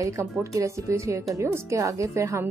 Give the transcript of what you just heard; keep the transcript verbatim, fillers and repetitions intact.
कंपोट की recipe share कर रही हूँ। उसके आगे फिर हम।